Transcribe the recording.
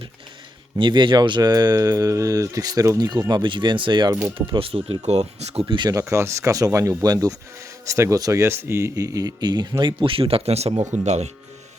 Nie wiedział, że tych sterowników ma być więcej, albo po prostu tylko skupił się na skasowaniu błędów z tego, co jest, no i puścił tak ten samochód dalej.